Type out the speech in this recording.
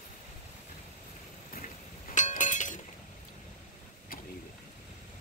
Leave it.